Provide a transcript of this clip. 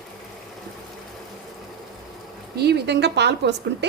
ఈ విధంగా పాలు పోసుకుంటే.